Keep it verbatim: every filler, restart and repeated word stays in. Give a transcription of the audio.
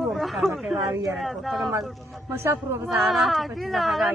ما شپ رو.